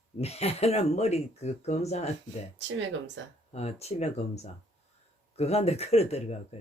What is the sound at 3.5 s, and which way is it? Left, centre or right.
Speech, left.